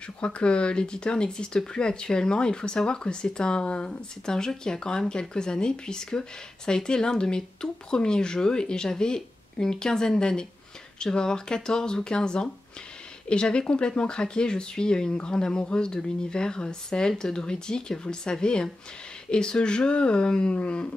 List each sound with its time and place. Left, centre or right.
0.2 s speech: left